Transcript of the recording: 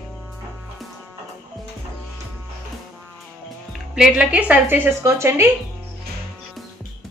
ప్లేట్లకి serve చేసేసుకోవచ్చండి.